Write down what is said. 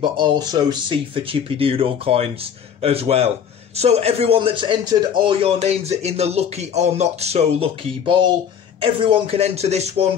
But also C for ChippyDoodle coins as well. So everyone that's entered, all your names are in the lucky or not so lucky bowl. Everyone can enter this one.